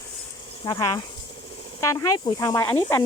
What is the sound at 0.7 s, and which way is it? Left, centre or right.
Speech, centre.